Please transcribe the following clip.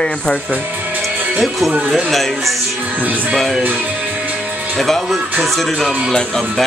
In person? They're cool, they're nice, but if I would consider them like a